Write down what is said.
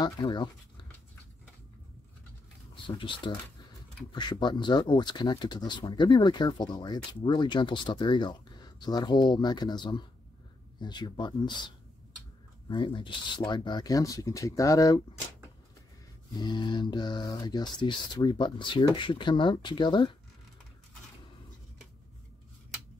Here we go. So just push your buttons out. Oh, it's connected to this one. You got to be really careful though, eh? It's really gentle stuff. There you go. So that whole mechanism is your buttons, right? And they just slide back in. So you can take that out. And I guess these three buttons here should come out together.